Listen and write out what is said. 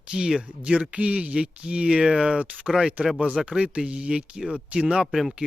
Ті дірки, які вкрай треба закрити, ті напрямки.